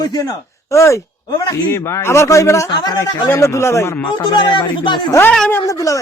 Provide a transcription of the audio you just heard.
ওই এ ভাই, আবার কই বেটা? আমি আপনার দুলাভাই। তোমার মাথা বাড়ায় বাড়ি দিব। এই, আমি আপনার দুলাভাই।